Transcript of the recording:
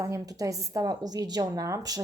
Zdaniem tutaj została uwiedziona przez